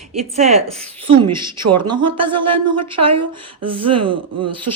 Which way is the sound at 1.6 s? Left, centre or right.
Right.